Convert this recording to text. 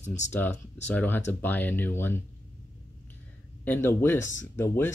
and stuff, so I don't have to buy a new one. And the whisk